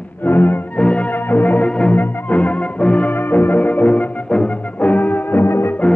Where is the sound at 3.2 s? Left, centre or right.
Left.